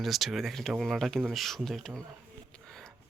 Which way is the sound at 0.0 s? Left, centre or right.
Centre.